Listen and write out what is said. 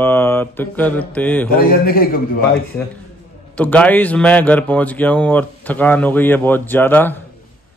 बात करते हो। बाइक से। तो गाइस मैं घर पहुंच गया हूं और थकान हो गई है बहुत ज़्यादा।